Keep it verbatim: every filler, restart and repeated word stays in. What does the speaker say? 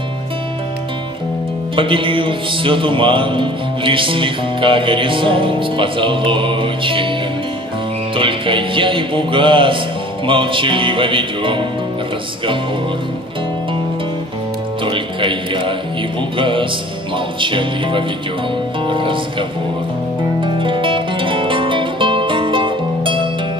Побелил все туман, лишь слегка горизонт позолочен. Только я и Бугаз молчаливо ведем разговор. Только я и Бугаз молчаливо ведем разговор.